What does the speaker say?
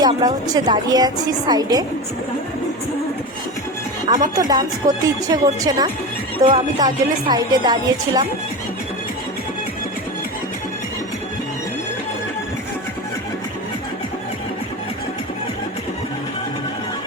আমরা হচ্ছে দাঁড়িয়ে আছি সাইডে। আমার তো ডান্স করতে ইচ্ছে করছে না, তো আমি তার জন্য সাইডে দাঁড়িয়েছিলাম।